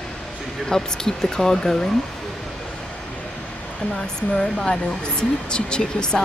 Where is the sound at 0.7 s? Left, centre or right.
Centre.